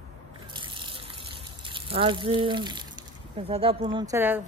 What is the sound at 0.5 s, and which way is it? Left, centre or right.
Water, centre.